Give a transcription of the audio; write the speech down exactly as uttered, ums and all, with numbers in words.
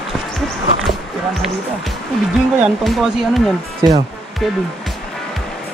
Piranha dito. Oh, videoin ko yan. Tungto kasi ano niyan. Sino? Kevin.